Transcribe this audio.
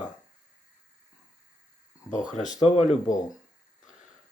Бо Христова любов.